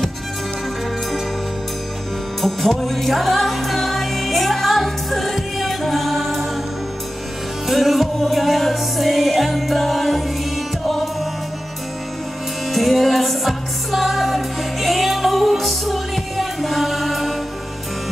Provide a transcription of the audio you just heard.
Och pojkarna är allt för rena för att våga sig ända hit upp. Deras axlar är nog så lena.